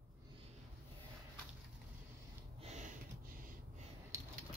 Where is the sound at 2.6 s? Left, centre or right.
Right.